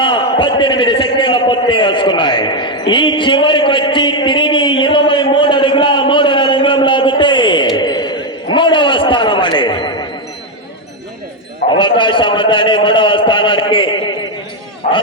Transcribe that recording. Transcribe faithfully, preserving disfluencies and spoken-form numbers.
పద్దెనిమిది సెకండ్ల పూర్తి చేసుకున్నాయి. ఈ చివరికి వచ్చి తిరిగి ఇరవై మూడు అడుగుల మూడు అంగుళం లాగితే మూడవ స్థానం అని అవకాశం ఉందని మూడవ స్థానానికి.